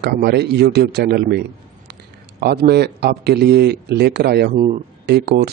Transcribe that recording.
हमारे YouTube channel में। आज मैं आपके लिए लेकर आया हूं एक और।